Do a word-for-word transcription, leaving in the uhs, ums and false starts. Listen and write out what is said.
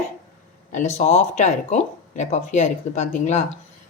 நல்லா சாஃப்டாக இருக்கும், நல்லா பஃபியாக இருக்குது பார்த்தீங்களா?